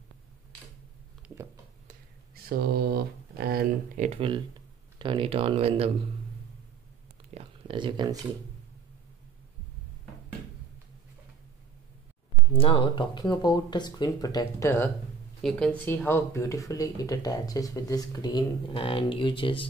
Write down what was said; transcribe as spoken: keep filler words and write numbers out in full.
Yep. So, and it will turn it on when the, yeah, as you can see. Now talking about the screen protector, you can see how beautifully it attaches with the screen, and you just